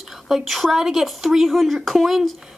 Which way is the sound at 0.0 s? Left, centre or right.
Centre.